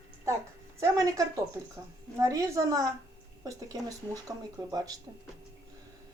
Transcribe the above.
Так, це в мене картопелька. Нарізана ось такими смужками, як ви бачите.